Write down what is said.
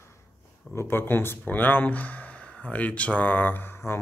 După cum spuneam, aici am